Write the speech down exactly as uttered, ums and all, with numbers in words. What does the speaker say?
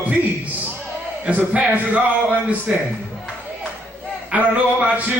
Peace that surpasses all understanding. I don't know about you.